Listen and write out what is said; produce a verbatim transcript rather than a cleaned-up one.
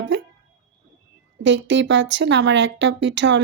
দেখতেই পাচ্ছেন আমার একটা পিঠা।